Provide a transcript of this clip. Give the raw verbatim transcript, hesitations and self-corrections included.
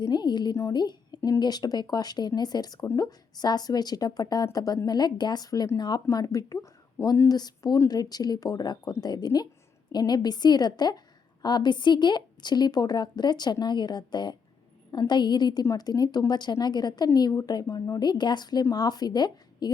ಇಲ್ಲಿ ನೋಡಿ, ನಿಮಗೆ ಎಷ್ಟು ಬೇಕೋ ಅಷ್ಟು ಎಣ್ಣೆ ಸೇರಿಸ್ಕೊಂಡು ಸಾಸಿವೆ ಚಿಟಪಟ ಅಂತ ಬಂದಮೇಲೆ ಗ್ಯಾಸ್ ಫ್ಲೇಮ್ನ ಆಫ್ ಮಾಡಿಬಿಟ್ಟು ಒಂದು spoon red chilli powder ಹಾಕ್ಕೊತಾ ಇದ್ದೀನಿ. ಎಣ್ಣೆ ಬಿಸಿ ಇರುತ್ತೆ, ಆ ಬಿಸಿಗೆ ಚಿಲ್ಲಿ ಪೌಡ್ರ್ ಹಾಕಿದ್ರೆ ಚೆನ್ನಾಗಿರತ್ತೆ ಅಂತ ಈ ರೀತಿ ಮಾಡ್ತೀನಿ. ತುಂಬ ಚೆನ್ನಾಗಿರುತ್ತೆ, ನೀವು ಟ್ರೈ ಮಾಡಿ ನೋಡಿ. Gas flame of ಇದೆ ಈಗ.